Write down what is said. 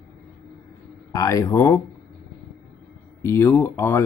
I hope you all.